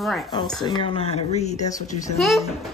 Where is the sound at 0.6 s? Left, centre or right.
Centre.